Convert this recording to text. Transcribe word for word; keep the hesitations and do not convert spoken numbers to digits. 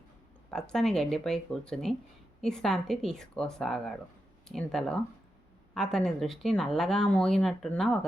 పచ్చని గడ్డిపై కూర్చుని విశ్రాంతి తీసుకోసాగాడు. ఇంతలో అతని దృష్టి నల్లగా మోగినట్టున్న ఒక.